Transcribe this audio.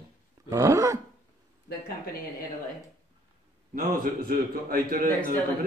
Huh? The company in Italy. No, the Italian They're still in company.